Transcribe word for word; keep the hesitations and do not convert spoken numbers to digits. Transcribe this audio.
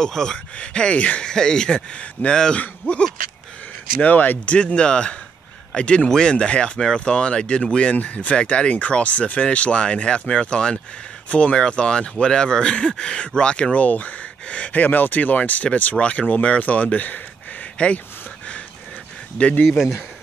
Oh, hey, hey, no, no, I didn't, uh, I didn't win the half marathon. I didn't win. In fact, I didn't cross the finish line, half marathon, full marathon, whatever, rock and roll. Hey, I'm L T Lawrence Tibbetts, Rock and Roll Marathon, but hey, didn't even